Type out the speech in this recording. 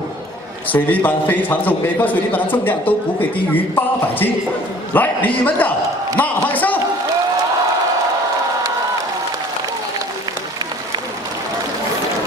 水泥板非常重，每块水泥板的重量都不会低于800斤。来，你们的呐喊声。